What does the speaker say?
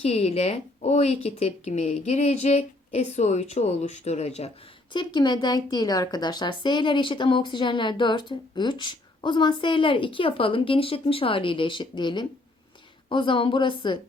2 ile O2 tepkimeye girecek. SO3'ü oluşturacak. Tepkime denk değil arkadaşlar. S'ler eşit ama oksijenler 4, 3. O zaman S'ler 2 yapalım. Genişletmiş haliyle eşitleyelim. O zaman burası